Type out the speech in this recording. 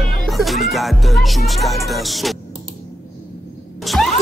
I really got the juice, got the sauce.